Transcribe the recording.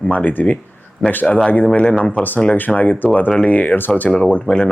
ಮಾಡಿದ್ದೀವಿ. ನೆಕ್ಸ್ಟ್ ಅದಾಗಿದ ಮೇಲೆ ನಮ್ಮ ಪರ್ಸನಲ್ ಎಲೆಕ್ಷನ್ ಆಗಿತ್ತು. ಅದರಲ್ಲಿ 2000 ಚಿಲ್ಲರೆ ವೋಟ್ ಮೇಲೆ.